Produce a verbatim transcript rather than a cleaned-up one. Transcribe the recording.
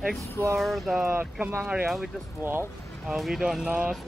Explore the Kemang area. We just walk. Uh, we don't know.